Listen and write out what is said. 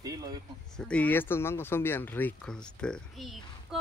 Y estos mangos son bien ricos ustedes. Y